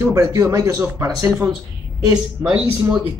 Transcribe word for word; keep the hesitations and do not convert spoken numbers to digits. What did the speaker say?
Operativo de Microsoft para cellphones es malísimo y